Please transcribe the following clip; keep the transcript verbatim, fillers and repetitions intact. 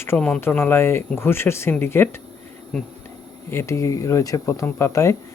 মন্ত্রণালয়ে ঘুষের সিন্ডিকেট, এটি রয়েছে প্রথম পাতায়।